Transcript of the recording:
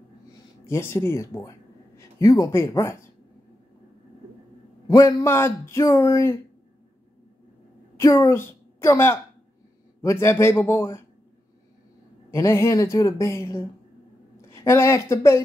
Yes, it is, boy. You gonna pay the price. When my jurors come out with that paper, boy, and they hand it to the bailiff, and I ask the bailiff,